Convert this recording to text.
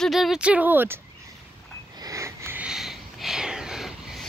Und dann wird sie rot.